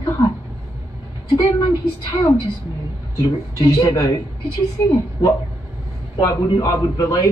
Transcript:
God, did that monkey's tail just move? Did you see it move? Did you see it? What? Why wouldn't I would believe?